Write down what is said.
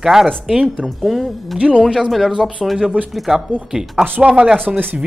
Caras entram como de longe as melhores opções e eu vou explicar por quê. A sua avaliação nesse vídeo.